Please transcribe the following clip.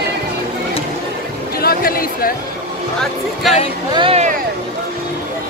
Do you like a leaflet? I think I.